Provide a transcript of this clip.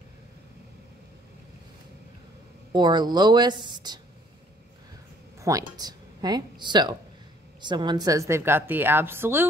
or lowest point. Okay, so someone says they've got the absolute.